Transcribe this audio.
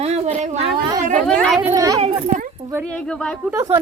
बरे वा वा, बरी आहे ग बाय, कुठं?